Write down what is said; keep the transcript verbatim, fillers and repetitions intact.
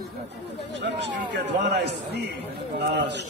Četrta številka dvanajst ni naš.